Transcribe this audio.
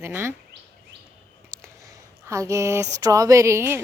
ಇದನ್ನು. ಹಾಗೆ ಸ್ಟ್ರಾಬೆರಿ.